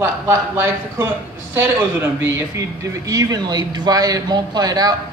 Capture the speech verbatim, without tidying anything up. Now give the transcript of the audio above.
Like, like, like the cook said it was gonna be. If you evenly divide it, multiply it out.